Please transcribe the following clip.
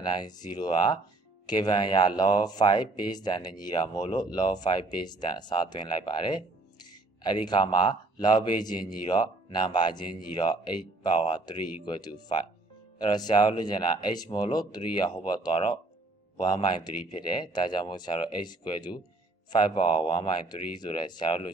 90က given ရ log 5 base 10နဲ့ညီတာမို့လို့ log 5 base 10အစားသွင်းလိုက်ပါတယ်။အဲဒီခါမှာ log base ချင်းညီတော့ number ချင်းညီတော့ 8 power 3 equal to 5။အဲ့တော့ဆရာတို့လိုချင်တာ h မို့လို့3ရဟိုဘက်သွားတော့1 by 3ဖြစ်တယ်။ဒါကြောင့်မို့ဆရာတို့ h equal to 5 power 1 by 3ဆိုတော့ဆရာတို့လို